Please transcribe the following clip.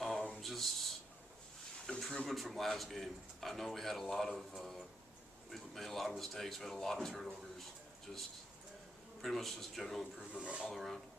Just improvement from last game. I know we had a lot of, we made a lot of mistakes. We had a lot of turnovers. Just pretty much just general improvement all around.